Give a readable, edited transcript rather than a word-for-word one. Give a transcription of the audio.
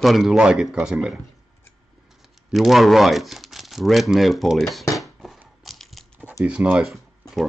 Starting to like it, Kasimir. You are right. Red nail polish is nice for